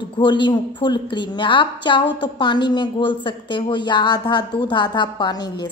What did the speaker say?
घोली हूँ full cream में। आप चाहो तो पानी में घोल सकते हो या आधा दूध आधा पानी ले।